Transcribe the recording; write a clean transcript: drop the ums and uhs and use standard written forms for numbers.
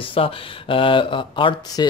हिस्सा अर्थ से।